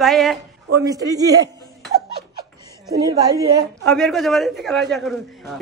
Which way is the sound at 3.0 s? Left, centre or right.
Centre.